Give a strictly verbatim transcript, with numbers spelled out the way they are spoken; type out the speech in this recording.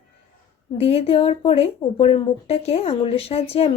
দিয়ে দেওয়ার পরে উপরের মুখটাকে আঙুলের সাহায্যে আমি।